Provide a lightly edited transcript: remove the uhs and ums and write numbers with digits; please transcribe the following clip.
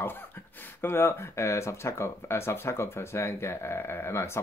咁樣17% 嘅，唔係十。